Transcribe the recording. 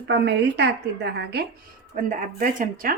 ಸ್ವಲ್ಪ ಮೆಲ್ಟ್ ಆಗ್ತಿದ್ದ ಹಾಗೆ ಒಂದು ಅರ್ಧ ಚಮಚ.